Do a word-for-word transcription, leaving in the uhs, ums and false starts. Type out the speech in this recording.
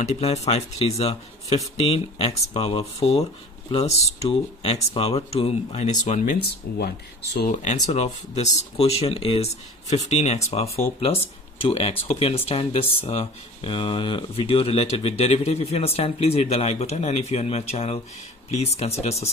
Multiply five three is a fifteen x power four plus two x power two minus one means one. So answer of this question is fifteen x power four plus two x. Hope you understand this uh, uh, video related with derivative. If you understand, please hit the like button, and if you are on my channel, please consider subscribing.